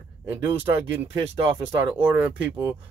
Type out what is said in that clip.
And dudes start getting pissed off and started ordering people.